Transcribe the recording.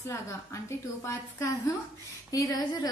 లాగా, అంటే 2 పార్ట్స్ కాదు, ఈరోజు.